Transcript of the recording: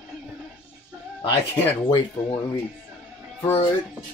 I can't wait for 1 week. For